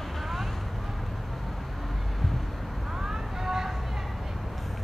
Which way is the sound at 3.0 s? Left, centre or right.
Centre.